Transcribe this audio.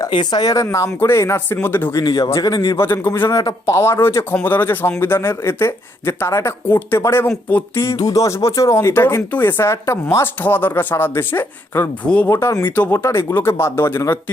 SIR এর নাম করে এনআরসির মধ্যে ঢুকিয়ে নিয়ে যাওয়া, যেখানে নির্বাচন কমিশনের একটা পাওয়ার রয়েছে, ক্ষমতা রয়েছে সংবিধানের এতে, যে তারা এটা করতে পারে এবং প্রতি 2-10 বছর অন্তর কিন্তু এসআইআরটা মাস্ট হওয়া দরকার সারা দেশে, কারণ ভুয়ো ভোটার, মৃত ভোটার এগুলোকে বাদ দেওয়ার জন্য। কারণ